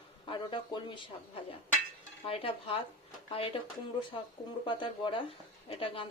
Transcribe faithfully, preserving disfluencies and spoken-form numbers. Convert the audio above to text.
আর ওটা কলমি শাক ভাজা, আর এটা ভাত, আর এটা কুমড়ো শাক, কুমড়ো পাতার বড়া, এটা গাঁদা।